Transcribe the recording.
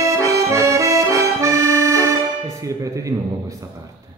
E si ripete di nuovo questa parte.